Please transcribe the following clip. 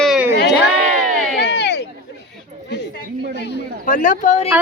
Honnappa.